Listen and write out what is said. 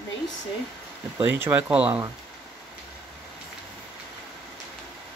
Nem sei. Depois a gente vai colar lá.